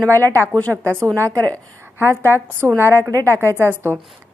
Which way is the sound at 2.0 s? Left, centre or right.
Right.